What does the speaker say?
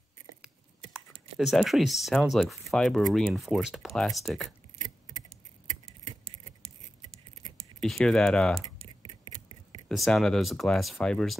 This actually sounds like fiber reinforced plastic. You hear that, the sound of those glass fibers?